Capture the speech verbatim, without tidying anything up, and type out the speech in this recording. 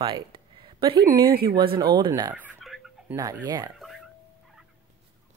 Fight, but he knew he wasn't old enough. Not yet.